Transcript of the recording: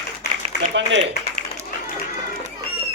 చెప్పండి.